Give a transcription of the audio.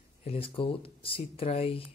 El Scout sí trae.